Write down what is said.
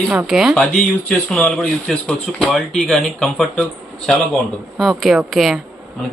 10 use చేసుకున్న వాళ్ళు కూడా యూజ్ చేసుకోవచ్చు. క్వాలిటీ కానీ కంఫర్ట్ చాలా బాగుంటుంది. Okay okay. మనకి.